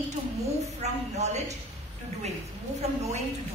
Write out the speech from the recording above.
To move from knowledge to doing, move from knowing to doing.